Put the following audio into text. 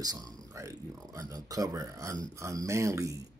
Like, you know, undercover, unmanly.